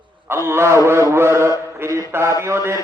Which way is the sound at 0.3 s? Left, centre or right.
Right.